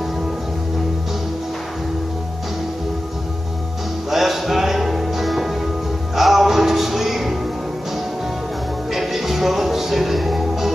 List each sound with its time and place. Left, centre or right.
4.1 s music: centre
8.9 s music: centre